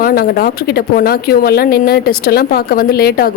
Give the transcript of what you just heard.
நாங்கள் டாக்டர் கிட்ட போனால் கியூவெல்லாம் நின்று டெஸ்ட் எல்லாம் பார்க்க வந்து லேட் ஆகும்.